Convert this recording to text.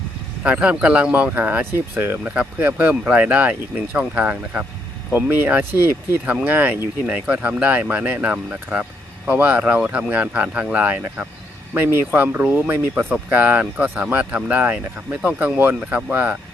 หากท่านกำลังมองหาอาชีพเสริมนะครับ เพื่อเพิ่มรายได้อีกหนึ่งช่องทางนะครับ ผมมีอาชีพที่ทำง่ายอยู่ที่ไหนก็ทำได้มาแนะนำนะครับ เพราะว่าเราทำงานผ่านทางไลน์นะครับ ไม่มีความรู้ไม่มีประสบการณ์ก็สามารถทำได้นะครับ ไม่ต้องกังวลนะครับว่า